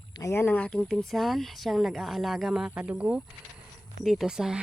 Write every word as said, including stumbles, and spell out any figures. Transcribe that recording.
Ayan ang aking pinsan, siyang nag-aalaga, mga kadugo, dito sa